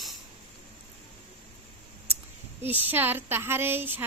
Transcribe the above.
ঈশ্বর তাহারই।